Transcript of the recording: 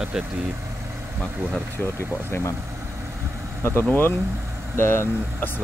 Ada di Maguwoharjo, Depok, Sleman. Matur nuwun dan.